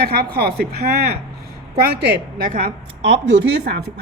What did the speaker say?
นะครับขอบ 15 กว้าง 7 นะครับ off อยู่ที่